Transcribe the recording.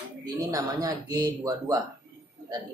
Ini namanya G22 dan